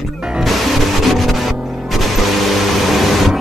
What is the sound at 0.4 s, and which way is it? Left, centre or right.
Music, centre.